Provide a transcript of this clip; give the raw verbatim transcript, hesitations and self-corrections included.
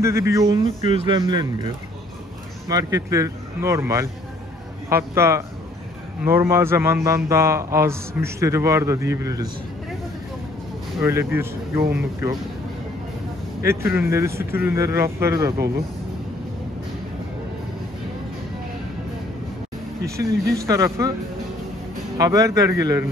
De bir yoğunluk gözlemlenmiyor. Marketler normal. Hatta normal zamandan daha az müşteri var da diyebiliriz. Öyle bir yoğunluk yok. Et ürünleri, süt ürünleri rafları da dolu. İşin ilginç tarafı haber dergilerinin.